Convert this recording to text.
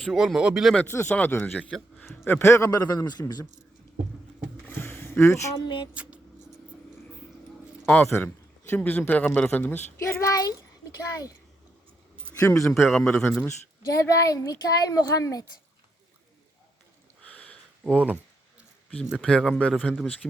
Olma. O bilemezse sana dönecek ya. Peygamber Efendimiz kim bizim? 3. Muhammed. Aferin. Kim bizim Peygamber Efendimiz? Cebrail, Mikail. Kim bizim Peygamber Efendimiz? Cebrail, Mikail, Muhammed. Oğlum. Bizim Peygamber Efendimiz kim?